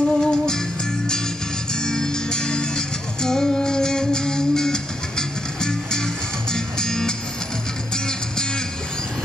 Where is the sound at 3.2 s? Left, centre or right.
Centre.